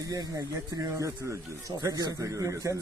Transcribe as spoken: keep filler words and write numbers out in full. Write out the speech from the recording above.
Yerine getiriyor. Getireceğiz. Teker Çok teşekkür ediyorum. teker getireceğiz.